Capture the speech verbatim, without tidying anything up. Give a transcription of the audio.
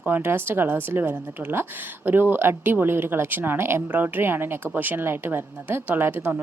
Contrast കളേഴ്സിൽ വരുന്നിട്ടുള്ള ഒരു അടിപൊളി ഒരു കളക്ഷനാണ്. എംബ്രോയ്ഡറി ആണ് നെക്ക് പോർഷനിലായിട്ട് വരുന്നത്. തൊള്ളായിരത്തി തൊണ്ണൂറ്റി.